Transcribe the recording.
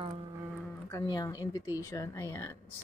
Kanyang invitation. Ayan.